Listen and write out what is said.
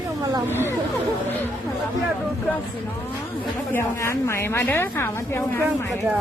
มาลำ มาเที่ยวดูเครื่อง มาเที่ยวงานใหม่มาเด้อค่ะ มาเที่ยวงานใหม่